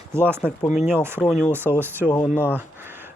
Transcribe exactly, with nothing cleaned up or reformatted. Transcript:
Власник поміняв Фроніуса ось цього на.